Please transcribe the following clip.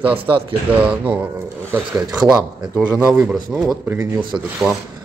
Это остатки, это, ну, как сказать, хлам. Это уже на выброс. Ну вот, применился этот хлам.